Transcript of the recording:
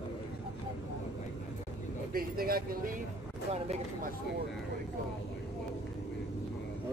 Okay, you think I can leave? I'm trying to make it to my store.